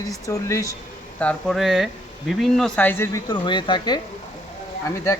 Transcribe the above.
30, 40, তারপরে বিভিন্ন সাইজের ভিতর হয়ে থাকে। আমি।